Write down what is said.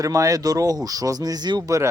Тримає дорогу, що з низів бере.